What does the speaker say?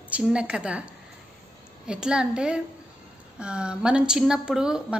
చిన్న కథ. ఎట్లా అంటే మనం చిన్నప్పుడు.